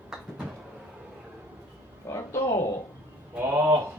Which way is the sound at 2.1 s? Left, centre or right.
Left.